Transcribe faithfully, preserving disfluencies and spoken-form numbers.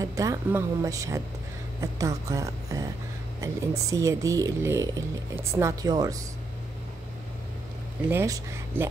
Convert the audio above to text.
ده ما هو مشهد الطاقة آه، الإنسية دي اللي، اللي it's not yours. ليش؟